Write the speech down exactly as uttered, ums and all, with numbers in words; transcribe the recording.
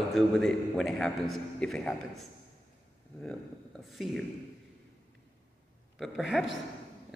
Deal with it when it happens, if it happens. A fear. But perhaps